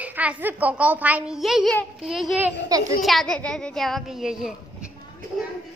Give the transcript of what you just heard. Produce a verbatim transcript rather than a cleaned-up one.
还是狗狗拍你爷爷爷爷，这样子跳，这样子跳，那个爷爷。